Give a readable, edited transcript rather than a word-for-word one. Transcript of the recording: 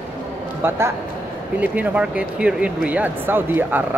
Batha Filipino Market here in Riyadh, Saudi Arabia.